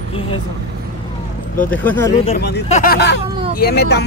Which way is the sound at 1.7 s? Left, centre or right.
Centre.